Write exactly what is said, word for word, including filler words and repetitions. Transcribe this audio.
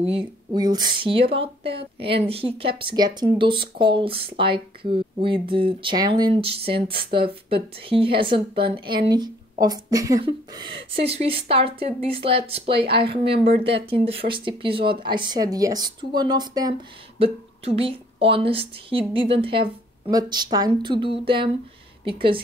We will see about that. And he keeps getting those calls like uh, with the challenges and stuff, but he hasn't done any of them since we started this Let's Play. I remember that in the first episode I said yes to one of them, but to be honest, he didn't have much time to do them because